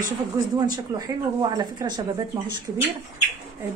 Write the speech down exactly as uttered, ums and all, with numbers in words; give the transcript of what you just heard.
شوف الجوز دون شكله حلو، هو على فكرة شبابات ماهوش كبير.